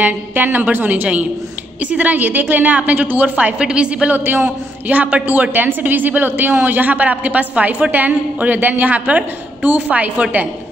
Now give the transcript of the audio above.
10 numbers होने चाहिए। इसी तरह ये देख लेना है आपने जो 2 और 5 पे डिविजिबल होते हों, यहाँ पर 2 और 10 से डिविजिबल होते हों, यहाँ पर आपके पास 5 और 10 और then यहाँ पर 2, 5 और 10।